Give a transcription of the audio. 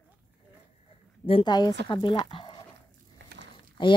Doon tayo sa kabila.